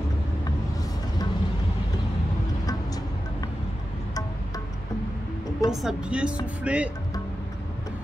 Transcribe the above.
On pense à bien souffler.